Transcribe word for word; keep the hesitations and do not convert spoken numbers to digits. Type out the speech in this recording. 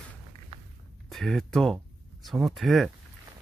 手と、その手。